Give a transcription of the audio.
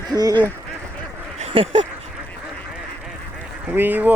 ขี่ วีโว